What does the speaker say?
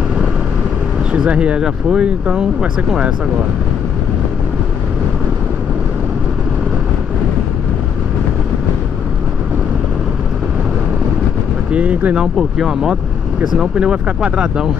A XRE já foi, então vai ser com essa agora. Aqui inclinar um pouquinho a moto, porque senão o pneu vai ficar quadradão.